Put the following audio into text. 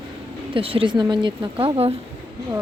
Теж різноманітна кава.